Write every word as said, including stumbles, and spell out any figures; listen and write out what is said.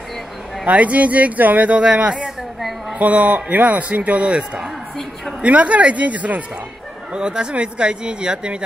あ、一日駅長おめでとうございます。ありがとうございます。この今の心境どうですか？心境。今から一日するんですか？私もいつか一日やってみたい。